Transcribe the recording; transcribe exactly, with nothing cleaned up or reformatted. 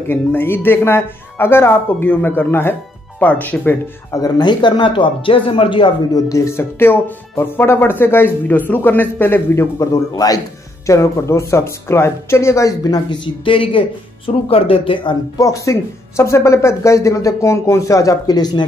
नहीं देखना है। अगर आपको गिव में करना है पार्टिसिपेट, अगर नहीं करना तो आप जैसे मर्जी आप वीडियो देख सकते हो। और फटाफट से गाइस वीडियो शुरू करने से पहले वीडियो को कर दो लाइक, चैनल को कर दो सब्सक्राइब। चलिए गाइस बिना किसी देरी के शुरू कर देते अनबॉक्सिंग। सबसे पहले गाइस देख लेते हैं कौन कौन से आज आपके लिए स्नैक।